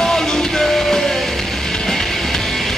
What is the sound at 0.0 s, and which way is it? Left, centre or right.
Music, centre.